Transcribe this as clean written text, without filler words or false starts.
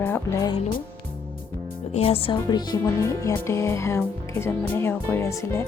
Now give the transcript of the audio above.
ওলাই আহিলোঁ। এয়া চাওক ঋষিমুনি, ইয়াতে কেইজনমানে সেৱা কৰি আছিলে।